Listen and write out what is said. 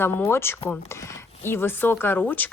Замочку і висока ручка.